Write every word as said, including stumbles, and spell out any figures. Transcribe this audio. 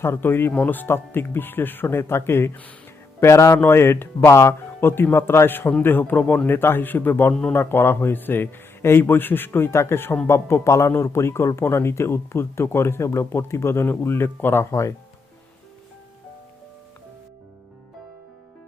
তৈরি মনস্তাত্ত্বিক বিশ্লেষণে তাকে প্যারানয়েড বা অতিমাত্রায় সন্দেহপ্রবণ নেতা হিসেবে বর্ণনা করা হয়েছে। এই বৈশিষ্ট্যই তাকে সম্ভাব্য পালানোর পরিকল্পনা নিতে উদ্বুদ্ধ করেছে বলে প্রতিবেদনে উল্লেখ করা হয়।